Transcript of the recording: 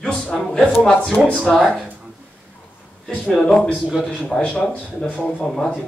Just am Reformationstag kriegen wir dann doch ein bisschen göttlichen Beistand in der Form von Martin.